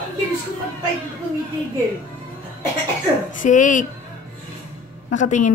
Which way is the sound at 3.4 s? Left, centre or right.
Left.